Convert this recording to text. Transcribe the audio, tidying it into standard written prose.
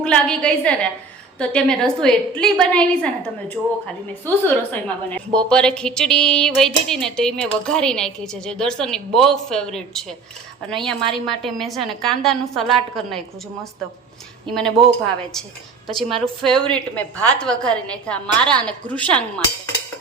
લાગી ગઈ છે ને, તો તે મેં રસોઈ એટલી બનાવી છે ને, તમે જુઓ ખાલી મેં શું શું રસોઈમાં બનાવી. બપોરે ખીચડી વધી હતી ને, તો એ મેં વઘારી નાખી છે, જે દર્શનની બહુ ફેવરેટ છે. અને અહીંયા મારી માટે મેં છે ને કાંદાનું સલાડ કરી નાખ્યું છે મસ્ત, એ મને બહુ ભાવે છે. પછી મારું ફેવરેટ મેં ભાત વઘારી નાખ્યા મારા અને કૃષાંગ માટે.